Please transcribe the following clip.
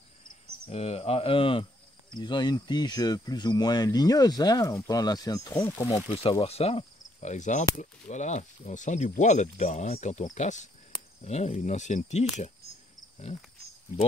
À disons une tige plus ou moins ligneuse, hein. On prend l'ancien tronc, comment on peut savoir ça? Par exemple, voilà, on sent du bois là-dedans, hein, quand on casse, hein, une ancienne tige. Hein. Bon.